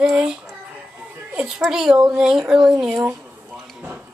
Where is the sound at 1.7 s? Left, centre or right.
Centre.